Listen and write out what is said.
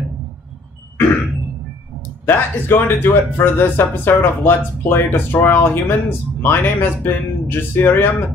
That is going to do it for this episode of Let's Play Destroy All Humans. My name has been Jasirium.